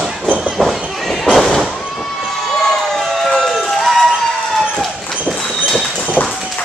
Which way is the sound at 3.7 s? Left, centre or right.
Centre.